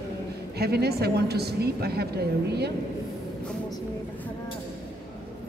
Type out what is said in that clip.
Heaviness, I want to sleep, I have diarrhea. Como si me bajara.